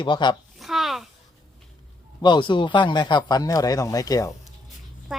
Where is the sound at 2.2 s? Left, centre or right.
Centre.